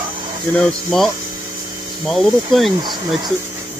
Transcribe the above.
You know, small, small little things makes it.